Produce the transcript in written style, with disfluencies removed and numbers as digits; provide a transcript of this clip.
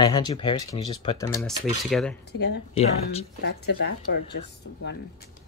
I hand you pairs. Can you just put them in the sleeve together? Together? Yeah. Back to back or just one?